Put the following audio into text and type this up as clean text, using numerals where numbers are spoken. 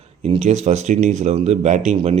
In case first இன்னிங்ஸில் வந்து batting பண்ணி.